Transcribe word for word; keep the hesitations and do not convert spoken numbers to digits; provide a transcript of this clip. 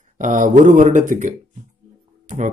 ஒரு வருடத்துக்கு.